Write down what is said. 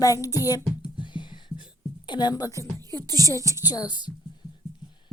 Ben gideyim. Hemen bakın, yurt dışına çıkacağız.